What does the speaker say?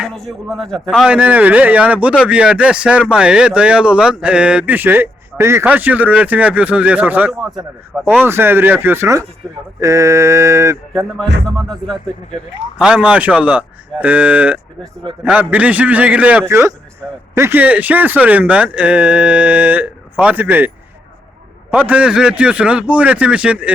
Teknolojiyi kullanacaksın. Aynen öyle. Yani bu da bir yerde sermayeye dayalı olan bir şey. Peki kaç yıldır üretim yapıyorsunuz diye sorsak? Yaklaşık 10 senedir. 10 senedir yapıyorsunuz. Yetiştiriyoruz. Kendim aynı zamanda ziraat teknikeriyim. Hay maşallah. Yani bilinçli üretim. Ha, bilinçli bir şekilde yapıyoruz. Bilinçli, evet. Peki şey sorayım ben Fatih Bey. Patates üretiyorsunuz. Bu üretim için